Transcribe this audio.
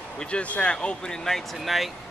We just had opening night tonight.